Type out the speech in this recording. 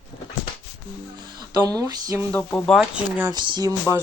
Тому всім до побачення, всім бажаю.